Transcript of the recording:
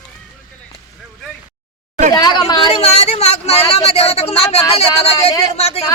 మాది మాకు మా ఎల్లమ్మ దేవతకు మా పెద్దలు ఎట్లా చేసారు మాకు.